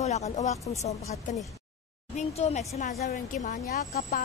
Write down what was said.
Kan awm a, kum 11 ka ni. Hming chu Maxima Zorenkima ania, ka pa.